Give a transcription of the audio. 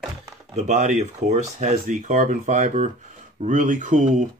The body, of course, has the carbon fiber, really cool.